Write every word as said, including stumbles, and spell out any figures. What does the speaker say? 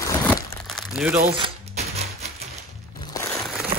Noodles.